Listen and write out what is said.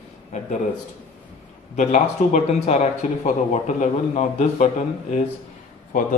at the rest. The last two buttons are actually for the water level. Now this button is for the